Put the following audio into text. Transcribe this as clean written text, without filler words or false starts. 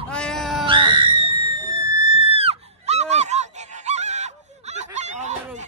Aya.